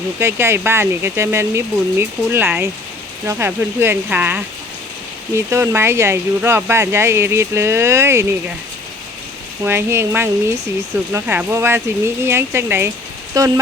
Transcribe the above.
อยู่ใกล้ๆบ้านนี่ก็จะแม่นมีบุญมีคุณหลายเนาะค่ะเพื่อนๆค่ะ มีต้นไม้ใหญ่อยู่รอบบ้านยายเอริสเลยนี่ค่ะ หัวเฮงมั่งมีสีสุขเนาะค่ะบ่ว่าสิมีอีหยังจังไดต้น